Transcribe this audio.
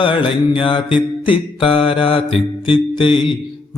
ളങ്ങ തിത്തിത്താര തിത്തിത്തൈ.